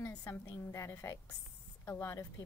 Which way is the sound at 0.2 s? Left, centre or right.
Left.